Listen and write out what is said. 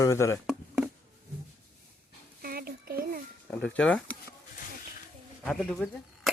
ভেতরে। হ্যাঁ, ঢুকেই না। ঢুকছে না? হাতে ঢুকেছে।